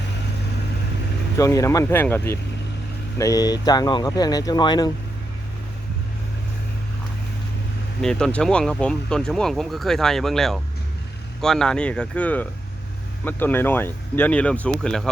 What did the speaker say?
ช่วงนี้น้ำมันแพงก็สิได้จ้างน้องเขาแพงแหน่จักหน่อยหนึง นี่ต้นชะม่วงครับผมต้นชะม่วงผมก็เคยถ่ายให้เบิ่งแล้ว ก่อนหน้านี้ก็คือ มันต้นน้อยๆเดี๋ยวนี้เริ่มสูงขึ้นแล้วครับ